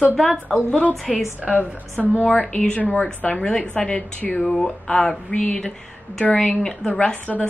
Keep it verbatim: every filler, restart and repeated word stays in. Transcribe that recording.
So that's a little taste of some more Asian works that I'm really excited to uh, read during the rest of the